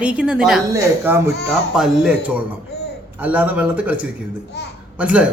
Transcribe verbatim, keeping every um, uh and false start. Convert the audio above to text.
പല്ലേക്കാൻ വിട്ടാ പല്ലേച്ചോളണം, അല്ലാതെ വെള്ളത്തിൽ കളിച്ചിരിക്കരുത്. മനസ്സിലായോ?